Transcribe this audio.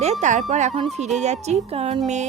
তারপর এখন ফিরে যাচ্ছি, কারণ মেয়ে।